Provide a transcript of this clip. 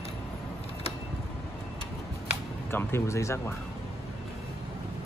Cắm thêm một dây rắc vào.